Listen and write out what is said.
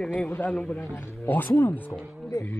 ね、織田信長。あ、そうなんですか。で、